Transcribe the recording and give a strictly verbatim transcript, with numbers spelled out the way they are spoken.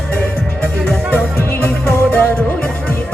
Я тобі подарую.